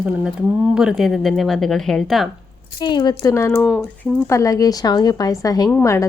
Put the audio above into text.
ನನ್ನ ತುಂಬ ಹೃದಯದ ಧನ್ಯವಾದಗಳು ಹೇಳ್ತಾ, ಇವತ್ತು ನಾನು ಸಿಂಪಲ್ಲಾಗಿ ಶಾವಿಗೆ ಪಾಯಸ ಹೆಂಗೆ ಮಾಡೋದು.